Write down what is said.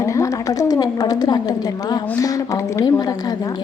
அவமானப்படுத்துறாங்க தெரியுமா, அவங்களையும் மறக்காதீங்க.